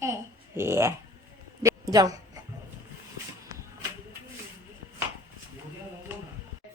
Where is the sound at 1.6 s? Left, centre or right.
Centre.